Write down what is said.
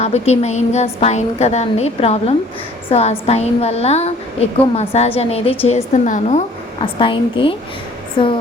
బాబుకి మెయిన్గా స్పైన్ కదండి ప్రాబ్లం. సో ఆ స్పైన్ వల్ల ఎక్కువ మసాజ్ అనేది చేస్తున్నాను ఆ స్పైన్కి. సో.